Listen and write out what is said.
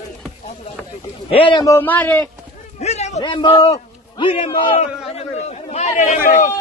ए rainbow मारे, rainbow, rainbow मारे, rainbow.